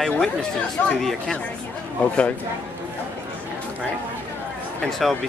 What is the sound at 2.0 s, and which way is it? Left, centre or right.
Speech, centre.